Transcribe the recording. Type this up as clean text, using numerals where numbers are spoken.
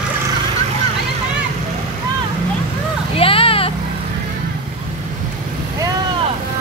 Ya.